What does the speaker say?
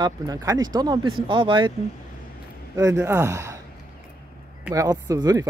Und dann kann ich doch noch ein bisschen arbeiten. Und mein Arzt sowieso nicht.